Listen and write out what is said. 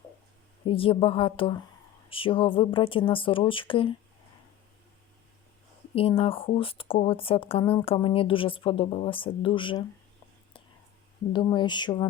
Є багато чого вибрати на сорочки і на хустку. Оця тканинка мені дуже сподобалася. Дуже. Думаю, що вона.